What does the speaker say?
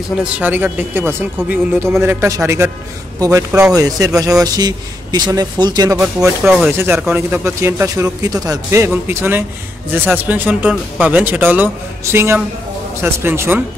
পিছনে সারিঘাট দেখতে পাচ্ছেন, খুবই উন্নত মানের একটা সারিঘাট প্রোভাইড করা হয়েছে। এর পাশাপাশি পিছনে ফুল chain cover provide করা হয়েছে, যার কারণে কিন্তু আপনার চেনটা সুরক্ষিত থাকবে। এবং পিছনে যে সাসপেনশনটা পাবেন সেটা হলো সুইংআর্ম সাসপেনশন।